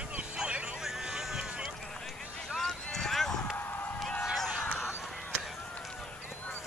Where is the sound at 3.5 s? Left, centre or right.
Left.